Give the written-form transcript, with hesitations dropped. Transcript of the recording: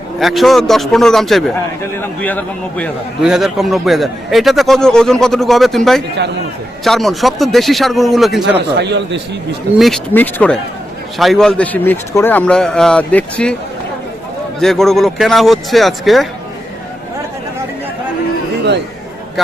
110-15 দাম চাইবে। হ্যাঁ, এটা নিলাম 2000 কম 90,000। 2000 কম 90,000। এইটাতে কত ওজন কতটুকু হবে তুন ভাই? 4 মণ আছে। 4 মণ। সব তো দেশি সার গরুগুলো কিনছেন আপনারা? সাইওয়াল দেশি 20। মিক্সড করে, সাইওয়াল দেশি মিক্সড করে আমরা দেখছি যে গরুগুলো কেনা হচ্ছে আজকে।